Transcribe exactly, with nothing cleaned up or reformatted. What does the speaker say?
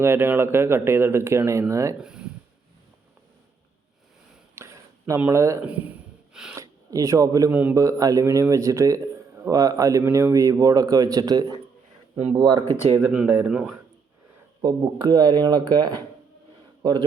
കാര്യങ്ങളൊക്കെ കട്ട് ചെയ്തെടുക്കുകയാണ് ചെയ്യുന്നത്. നമ്മൾ ഈ ഷോപ്പിൽ മുമ്പ് അലുമിനിയം വെച്ചിട്ട് അലുമിനിയം വി ബോർഡൊക്കെ വെച്ചിട്ട് മുമ്പ് വർക്ക് ചെയ്തിട്ടുണ്ടായിരുന്നു. അപ്പോൾ ബുക്ക് കാര്യങ്ങളൊക്കെ കുറച്ച്.